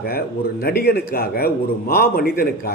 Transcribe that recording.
ஒரு நடிகனுக்காக, ஒரு மாமனிதனுக்காக.